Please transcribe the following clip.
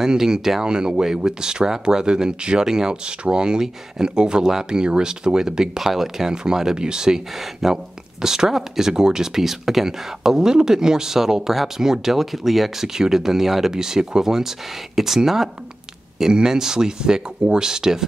Blending down in a way with the strap rather than jutting out strongly and overlapping your wrist the way the big Pilot can from IWC. Now, the strap is a gorgeous piece. Again, a little bit more subtle, perhaps more delicately executed than the IWC equivalents. It's not immensely thick or stiff.